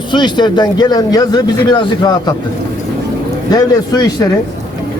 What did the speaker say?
Su işlerinden gelen yazı bizi birazcık rahatlattı. Devlet su işleri.